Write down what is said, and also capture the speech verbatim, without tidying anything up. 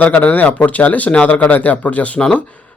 Aadhaar card అనేది upload చేయాలి. So నేను ఆధార్ కార్డ్ అయితే అప్లోడ్ చేస్తున్నాను.